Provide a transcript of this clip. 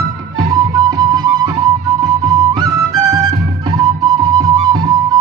(no speech)